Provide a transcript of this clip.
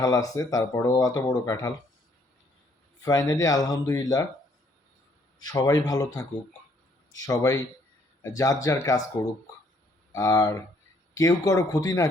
আছে, তারপরেও এত বড় কাঁঠাল। ফাইনালি আলহামদুলিল্লাহ, সবাই ভালো থাকুক, সবাই যার যার কাজ করুক, আর কেউ কারো ক্ষতি না।